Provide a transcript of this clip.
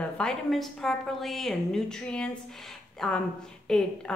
vitamins properly and nutrients. It